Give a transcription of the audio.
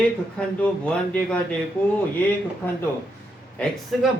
극한도 무한대가 되고 얘 극한도 x가.